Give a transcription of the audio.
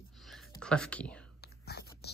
Klefki.